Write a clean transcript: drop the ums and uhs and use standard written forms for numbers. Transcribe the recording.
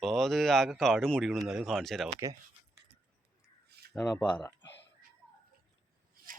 ഇപ്പോൾ അത് ആകെ കാട് മൂടിക്കണു, എന്നാലും കാണിച്ചു തരാം. ഓക്കെ, ഇതാണ് ആ പാറ.